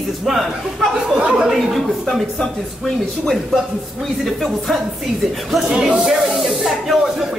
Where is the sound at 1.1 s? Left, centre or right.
Right.